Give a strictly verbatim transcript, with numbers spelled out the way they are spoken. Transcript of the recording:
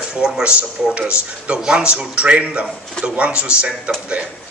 Former supporters, the ones who trained them, the ones who sent them there.